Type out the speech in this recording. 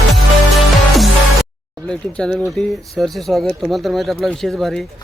आपल्या यूट्यूब चॅनलवरती सहर्ष स्वागत. तुम्हाला तर माहीत आपला विशेष भारी.